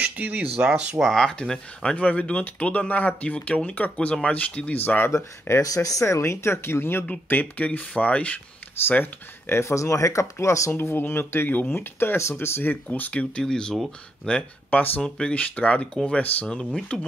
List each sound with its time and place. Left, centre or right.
0.0 s speech: right
1.0 s speech: centre
2.0 s speech: left
5.1 s speech: left
7.2 s speech: left
7.6 s speech: left
8.8 s speech: left
9.6 s speech: left
10.8 s speech: left
12.8 s speech: left
13.4 s speech: centre; by 16.4 s left
16.9 s speech: centre